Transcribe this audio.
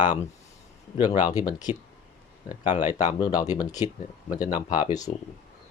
าม เรื่องราวที่มันคิด การไหลตามเรื่องราวที่มันคิดเนี่ยมันจะนำพาไปสู่